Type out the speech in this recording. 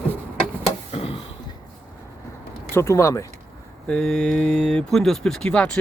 Co tu mamy? Płyn do spryskiwaczy.